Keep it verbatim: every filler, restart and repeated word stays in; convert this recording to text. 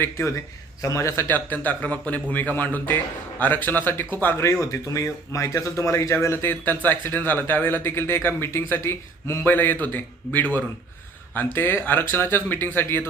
व्यक्ती होते. समाजासाठी अत्यंत आक्रमकपणे भूमिका मांडून ते आरक्षणासाठी खूप आग्रही होते. तुम्ही माहिती असेल तुम्हाला की ज्यावेळेला ते त्यांचा ॲक्सिडेंट झाला, त्यावेळेला देखील ते एका मिटिंगसाठी मुंबईला येत होते बीडवरून आणि ते आरक्षणाच्याच मिटिंगसाठी येत.